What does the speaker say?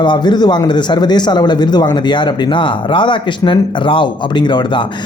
விருது வாங்கினது, சர்வதேச அளவில் விருது வாங்கினது யார் அப்படின்னா ராதாகிருஷ்ணன் ராவ் அப்படிங்கிறவர் தான்.